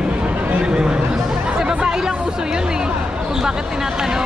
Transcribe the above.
Sa babae lang uso yun eh. Kung bakit tinatanong.